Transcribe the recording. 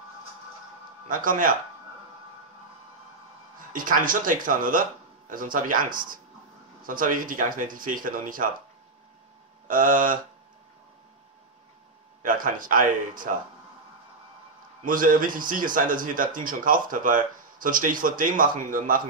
Na komm her. Ich kann dich schon takedown, oder? Weil sonst habe ich Angst. Sonst habe ich richtig Angst, wenn ich die Fähigkeit noch nicht habe. Ja, kann ich. Alter. Muss ja wirklich sicher sein, dass ich hier das Ding schon gekauft habe, weil sonst stehe ich vor dem machen.